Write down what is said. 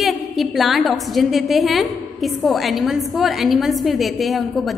कि plant oxygen देते हैं किसको, एनिमल्स को, और एनिमल्स फिर देते हैं उनको।